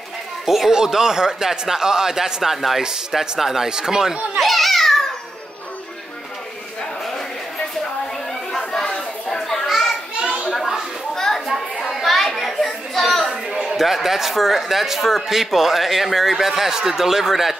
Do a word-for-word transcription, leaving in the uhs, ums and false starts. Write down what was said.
Oh, oh, oh, don't hurt. That's not, uh, uh, that's not nice. That's not nice. Come on. That, that's for, that's for people. Uh, Aunt Mary Beth has to deliver that.